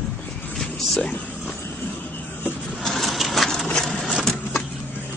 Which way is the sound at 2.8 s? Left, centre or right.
Centre.